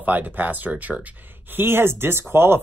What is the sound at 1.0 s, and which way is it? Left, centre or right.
Speech, right.